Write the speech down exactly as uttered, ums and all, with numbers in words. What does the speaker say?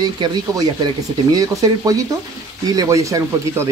Miren qué rico, voy a esperar que se termine de cocer el pollito y le voy a echar un poquito de